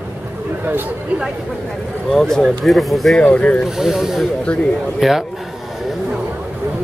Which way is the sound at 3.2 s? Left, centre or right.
Centre.